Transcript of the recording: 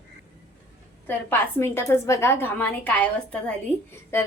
तर 5 मिनिटातच बघा घामाने काय अवस्था झाली. तर.